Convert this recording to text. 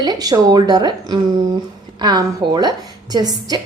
Shoulder, arm hole, chest.